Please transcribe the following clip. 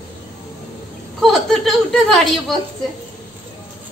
কতটা উঠে দাঁড়িয়ে পড়ছে।